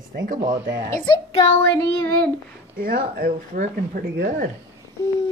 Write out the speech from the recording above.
Think about that. Is it going even? Yeah, it was working pretty good.